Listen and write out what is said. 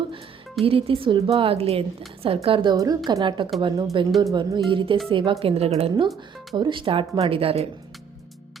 ಈ ರೀತಿ ಸುಲಭ ಆಗಲಿ ಅಂತ ಸರ್ಕಾರದವರು ಕರ್ನಾಟಕವನ್ನು, ಬೆಂಗಳೂರನ್ನು ಈ ರೀತಿಯ ಸೇವಾ ಕೇಂದ್ರಗಳನ್ನು ಅವರು ಸ್ಟಾರ್ಟ್ ಮಾಡಿದ್ದಾರೆ.